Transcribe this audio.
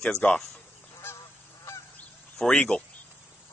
Golf. For eagle.